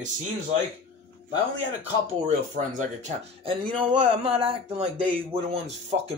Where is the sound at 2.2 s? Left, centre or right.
Right.